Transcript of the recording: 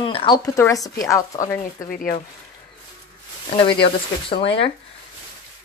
I'll put the recipe out underneath the video in the video description later.